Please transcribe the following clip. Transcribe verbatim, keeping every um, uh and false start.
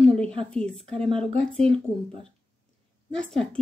Domnului Hafiz, care m-a rugat să îl cumpăr. Nastratin.